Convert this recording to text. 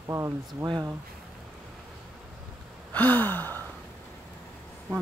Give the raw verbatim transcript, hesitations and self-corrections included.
All is well.